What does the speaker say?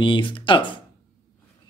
Earth.